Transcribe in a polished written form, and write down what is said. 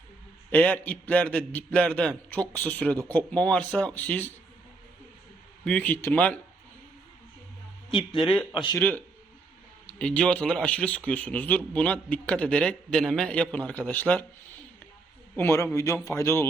Eğer iplerde diplerden çok kısa sürede kopma varsa siz büyük ihtimal ipleri aşırı, civataları aşırı sıkıyorsunuzdur. Buna dikkat ederek deneme yapın arkadaşlar. Umarım videom faydalı olur.